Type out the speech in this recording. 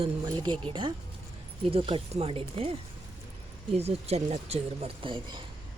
ಒಂದು ಮಲ್ಲಿಗೆ ಗಿಡ, ಇದು ಕಟ್ ಮಾಡಿದ್ದೆ. ಇದು ಚೆನ್ನಾಗಿ ಚಿಗುರು ಬರ್ತಾಯಿದೆ.